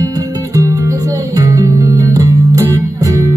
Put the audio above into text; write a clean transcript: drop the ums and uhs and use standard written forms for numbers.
Eso es.